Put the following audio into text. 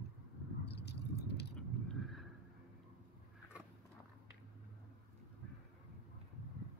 (no speech)